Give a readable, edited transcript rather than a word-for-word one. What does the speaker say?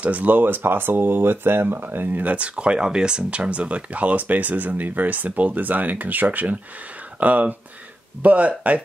As low as possible with them, and that's quite obvious in terms of like the hollow spaces and the very simple design and construction. But I